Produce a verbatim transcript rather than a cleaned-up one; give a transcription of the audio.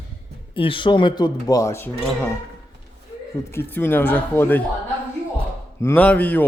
І що ми тут бачимо? Ага. Тут кицюня вже ходить. Нав'йо. Нав'йо.